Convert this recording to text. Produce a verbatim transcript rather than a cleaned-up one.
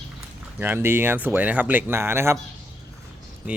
งานดีงานสวยนะครับ เหล็กหนานะครับ นี่